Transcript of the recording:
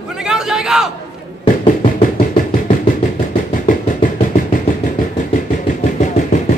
गुनहगार हो जाएगा।